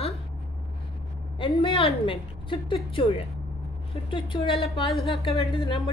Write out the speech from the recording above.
என்வயான்மெண்ட், சுற்றுச்சூழல். சுற்றுச்சூழலை பாதுகாக்க வேண்டியது.